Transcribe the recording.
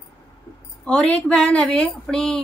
और एक बहन है वे अपनी।